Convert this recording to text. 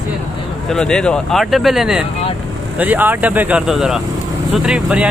चलो दे दो। 8 डब्बे लेने हैं तो जी, 8 डब्बे कर दो ज़रा सुथरी बिरयानी।